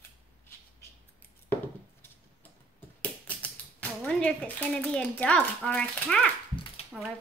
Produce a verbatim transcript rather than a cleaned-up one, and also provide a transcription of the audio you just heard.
I wonder if it's gonna be a dog or a cat. Well,